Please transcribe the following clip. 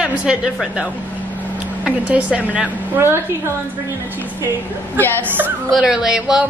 M&M's hit different though. I can taste the M&M. We're lucky Helen's bringing a cheesecake. Yes, literally. Well,